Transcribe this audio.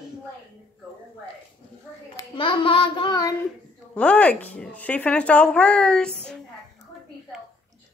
Mama gone. Look, she finished all hers.